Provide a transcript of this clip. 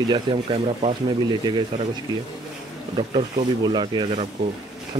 जैसे हम कैमरा पास में भी लेके गए, सारा कुछ किया, डॉक्टर्स को भी बोला कि अगर आपको।